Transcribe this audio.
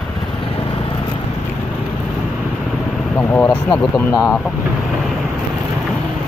Anong oras na, gutom na ako.